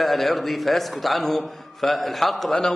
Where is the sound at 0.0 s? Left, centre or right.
Centre.